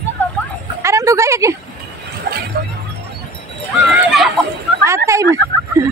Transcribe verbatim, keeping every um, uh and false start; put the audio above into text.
Arang dugay. Atay.